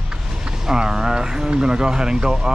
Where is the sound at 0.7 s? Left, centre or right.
Centre.